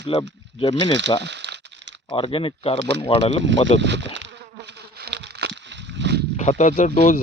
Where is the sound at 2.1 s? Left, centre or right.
Left.